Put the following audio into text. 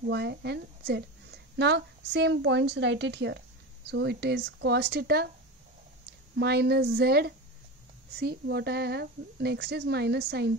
Y and Z. Now same points, write it here. So it is cos theta minus Z. See what I have next is minus sin.